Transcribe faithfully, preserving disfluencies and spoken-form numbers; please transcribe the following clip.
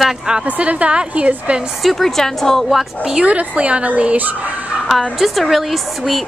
Exact opposite of that. He has been super gentle, walks beautifully on a leash, um, just a really sweet,